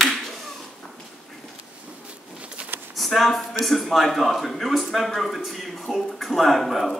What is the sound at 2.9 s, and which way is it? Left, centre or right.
A woman's voice, centre.